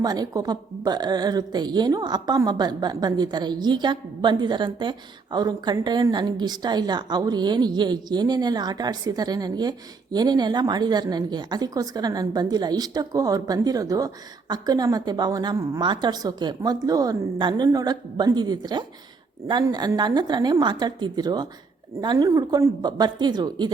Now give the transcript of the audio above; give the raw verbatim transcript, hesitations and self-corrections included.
ಕೋಪ ಬರುತ್ತೆ. ಏನು ಅಪ್ಪ ಅಮ್ಮ ಬಂದಿದ್ದಾರೆ, ಈಗ ಯಾಕೆ ಬಂದಿದ್ದಾರಂತೆ? ಅವರು ಕಂಡ್ರೆ ನನಗಿಷ್ಟ ಇಲ್ಲ. ಅವ್ರು ಏನು ಏನೇನೆಲ್ಲ ಆಟ ಆಡಿಸಿದ್ದಾರೆ ನನಗೆ, ಏನೇನೆಲ್ಲ ಮಾಡಿದ್ದಾರೆ ನನಗೆ, ಅದಕ್ಕೋಸ್ಕರ ನಾನು ಬಂದಿಲ್ಲ. ಇಷ್ಟಕ್ಕೂ ಅವ್ರು ಬಂದಿರೋದು ಅಕ್ಕನ ಮತ್ತು ಭಾವನ ಮಾತಾಡ್ಸೋಕೆ. ಮೊದಲು ನನ್ನನ್ನು ನೋಡೋಕ್ಕೆ ಬಂದಿದ್ದಿದ್ರೆ ನನ್ನ ನನ್ನ ಹತ್ರನೇ ಮಾತಾಡ್ತಿದ್ದರು, ನನ್ನನ್ನು ಹುಡ್ಕೊಂಡು ಬರ್ತಿದ್ರು. ಇದು.